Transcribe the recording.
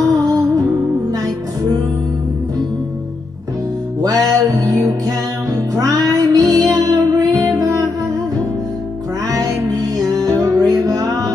Night through. Well, you can cry me a river, cry me a river.